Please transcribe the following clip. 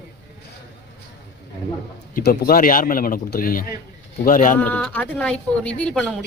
இப்போ புகார் யார் மேலே மேடம் கொடுத்துருக்கீங்க? புகார் யார் மேலே? அது நான் இப்போ ரிவீல் பண்ண முடியாது.